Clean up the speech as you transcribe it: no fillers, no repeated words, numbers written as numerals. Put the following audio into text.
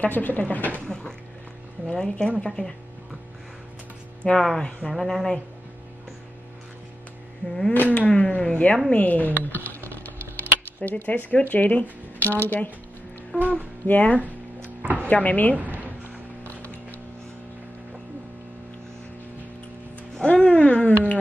Cắt xúc xích ra cho. Mẹ lấy cái kéo mà cắt ra cho. Rồi, nặng lên ăn đi. Yummy. Does it taste good, JD? Ngon không chị? Yeah. Cho mẹ miếng.